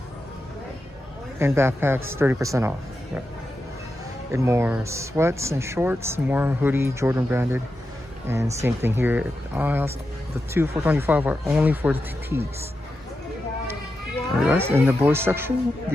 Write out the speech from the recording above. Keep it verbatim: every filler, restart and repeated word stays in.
And backpacks, thirty percent off. Yep. And more sweats and shorts, more hoodie, Jordan branded. And same thing here at the aisles. The two for twenty-five are only for the tees. All right, guys, in the boys section,